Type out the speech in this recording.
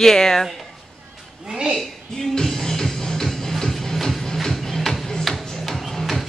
Yeah. Unique. Unique.